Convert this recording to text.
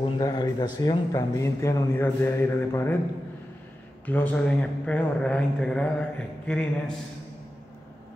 Segunda habitación también tiene unidad de aire de pared, closet en espejo, reja integrada, screens.